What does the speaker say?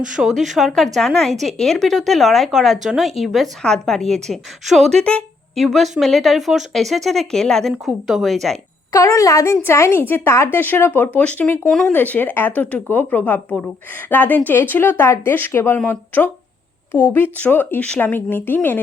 Saudi সরকার জানায় যে এর বিরুদ্ধে লড়াই করার জন্য ইউএস হাত বাড়িয়েছে। সৌদিতে US military force এসেছে দেখে লাদেন ক্ষুব্ধ হয়ে যায়, কারণ লাদেন চায়নি যে তার দেশের ওপর পশ্চিমী কোনো দেশের এতটুকুও প্রভাব পড়ুক। লাদেন চেয়েছিল তার দেশ কেবলমাত্র পবিত্র ইসলামিক নীতি মেনে।